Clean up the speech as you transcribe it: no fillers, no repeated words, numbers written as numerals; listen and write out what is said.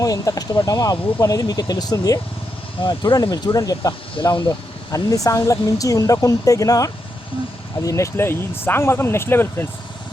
ఎంత కష్టపడ్డామో ఆ ఊపు అనేది మీకే తెలుస్తుంది. చూడండి, మీరు చూడండి, చెప్తా ఎలా ఉందో. అన్ని సాంగ్లకు మించి ఉండకుంటే గిన అది నెక్స్ట్ లెవెల్. ఈ సాంగ్ మాత్రం next level friends.